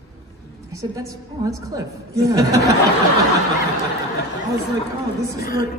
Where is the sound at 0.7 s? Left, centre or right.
Centre.